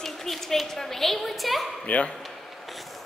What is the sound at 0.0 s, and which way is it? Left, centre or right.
A woman's voice, centre.